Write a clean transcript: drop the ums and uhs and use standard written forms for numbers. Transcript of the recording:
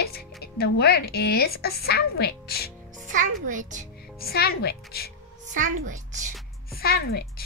The word is a sandwich. Sandwich. Sandwich. Sandwich. Sandwich.